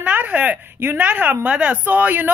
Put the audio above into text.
You're not her mother. So,